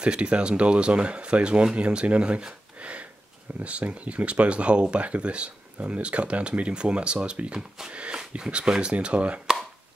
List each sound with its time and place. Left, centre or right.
0.0 s speech: right
7.5 s speech: centre
7.9 s speech: right